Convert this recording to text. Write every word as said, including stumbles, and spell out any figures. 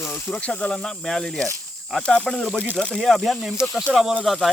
सुरक्षा दलांना मिळालेली आहे. आता आपण जर बघितलं तर हे अभियान नेमकं कसं राबवलं जात आहे.